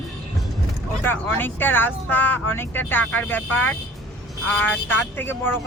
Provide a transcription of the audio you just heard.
ওটা অনেকটা রাস্তা, অনেকটা টাকার ব্যাপার, আর তার থেকে বড়।